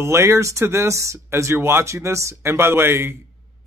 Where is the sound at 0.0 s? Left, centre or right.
Right.